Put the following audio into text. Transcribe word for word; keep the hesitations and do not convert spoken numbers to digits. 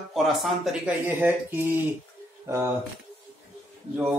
और आसान तरीका ये है कि जो।